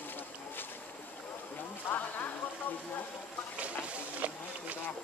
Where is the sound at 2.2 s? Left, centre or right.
Left.